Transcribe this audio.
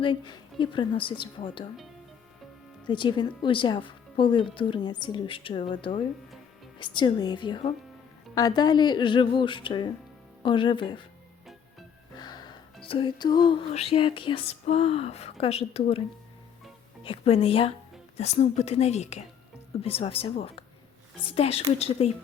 І приносить воду. Тоді він узяв, полив дурня цілющою водою, зцілив його, а далі живущою оживив. То й довго ж, як я спав, каже дурень. Якби не я, заснув би ти навіки, обізвався вовк. Сідай швидше та й.